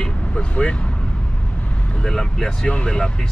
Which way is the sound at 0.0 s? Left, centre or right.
Left.